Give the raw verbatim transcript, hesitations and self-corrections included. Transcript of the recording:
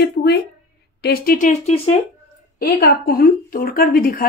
पुए tasty tasty से। एक आपको हम तोड़कर भी दिखा।